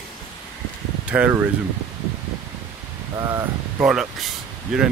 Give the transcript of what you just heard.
Terrorism. Bollocks. You're